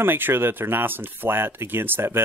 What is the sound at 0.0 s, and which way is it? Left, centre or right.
Speech, right.